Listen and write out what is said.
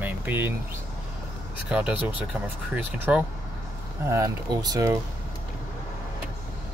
Main beams. This car does also come with cruise control and also.